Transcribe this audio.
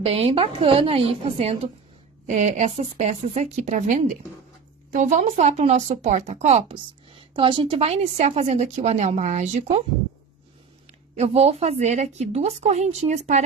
Bem bacana aí fazendo essas peças aqui para vender. Então, vamos lá para o nosso porta-copos? Então, a gente vai iniciar fazendo aqui o anel mágico. Eu vou fazer aqui duas correntinhas para